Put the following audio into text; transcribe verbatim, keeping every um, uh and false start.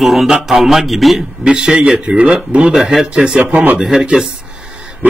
Zorunda kalma gibi bir şey getiriyorlar. Bunu da herkes yapamadı. Herkes.